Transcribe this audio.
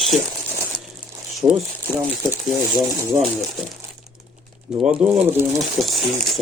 Ще щось прям таке зам'яте. 2 долари 97.